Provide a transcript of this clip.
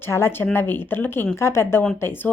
చాలా చిన్నవి, ఇతరులకి ఇంకా పెద్ద ఉంటాయి. సో.